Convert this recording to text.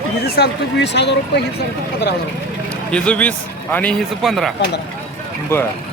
हिचं सांगतो 20,000 रुपये, ही सांगतो 15,000 रुपये. हिचं 20 आणि हिचं 15. 15. बर.